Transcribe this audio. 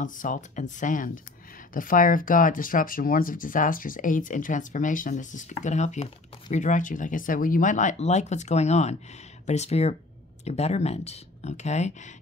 On salt and sand. The fire of God, disruption, warns of disasters, aids in transformation. This is going to help you, redirect you. Like I said, well, you might like what's going on, but it's for your betterment, okay?